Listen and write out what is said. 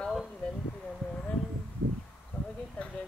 Hinanden, fordi han så hold kæft, han bliver.